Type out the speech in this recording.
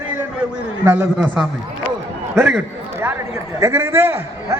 நல்லதுடா சாமி, very good. எங்க இருக்குது?